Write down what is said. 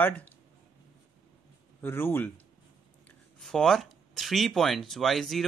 Rule for 3 points, y0,